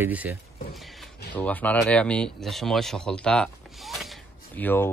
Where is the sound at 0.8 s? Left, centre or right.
Centre.